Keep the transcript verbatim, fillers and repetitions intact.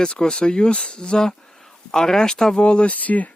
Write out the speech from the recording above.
Совєтського Союзу, а решта волості.